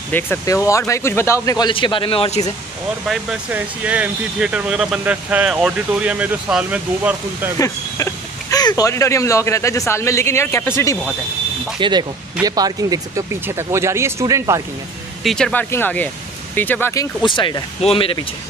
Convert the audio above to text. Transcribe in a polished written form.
देख सकते हो। और भाई कुछ बताओ अपने कॉलेज के बारे में और चीज़ें। और भाई बस ऐसी है, एम्फी थिएटर वगैरह बन रखा है, ऑडिटोरियम है जो साल में 2 बार खुलता है बस। ऑडिटोरियम लॉक रहता है जो साल में, लेकिन यार कैपेसिटी बहुत है। ये देखो, ये पार्किंग देख सकते हो पीछे तक वो जा रही है, स्टूडेंट पार्किंग है, टीचर पार्किंग आगे है, टीचर पार्किंग उस साइड है, वो मेरे पीछे।